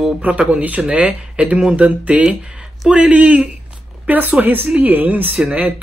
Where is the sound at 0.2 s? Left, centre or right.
Right.